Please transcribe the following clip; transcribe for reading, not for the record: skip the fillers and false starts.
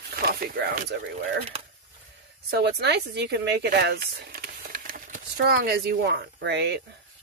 Coffee grounds everywhere. So what's nice is you can make it as strong as you want, right?